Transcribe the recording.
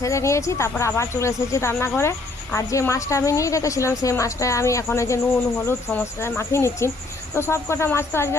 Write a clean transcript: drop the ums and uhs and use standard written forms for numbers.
সেরে নিয়েছি, তারপর আবার চলে এসেছি রান্নাঘরে। আর যে মাছটা আমি নিয়ে রেখেছিলাম সেই মাছটা আমি এখন এই যে নুন হলুদ সমস্ত মাখিয়ে নিচ্ছি। তো সব কটা মাছ তো আজকে।